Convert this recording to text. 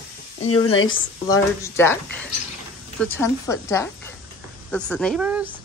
And you have a nice large deck. It's a 10-foot deck. That's the neighbors.